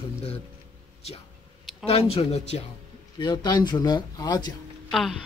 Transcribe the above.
纯的角，单纯的角，比较单纯的 R 角。啊。